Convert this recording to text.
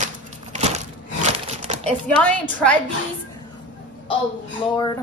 If y'all ain't tried these, oh Lord.